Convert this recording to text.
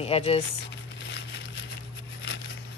The edges.